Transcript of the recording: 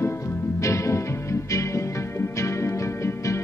(no speech)